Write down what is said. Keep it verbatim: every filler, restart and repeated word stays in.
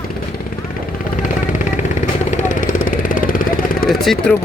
চিত্র।